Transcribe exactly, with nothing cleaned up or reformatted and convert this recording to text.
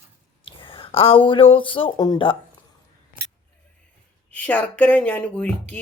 ഔലോസ് ഉണ്ട. ശർക്കര ഞാൻ ഉരുക്കി.